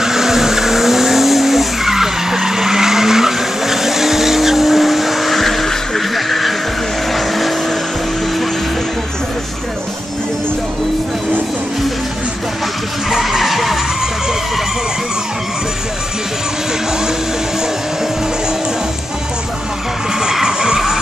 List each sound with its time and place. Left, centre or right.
0.0 s vehicle: centre
13.2 s vehicle: centre
20.4 s vehicle: centre